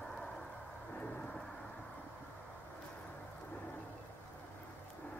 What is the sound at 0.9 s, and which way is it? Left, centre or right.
Thunder, left.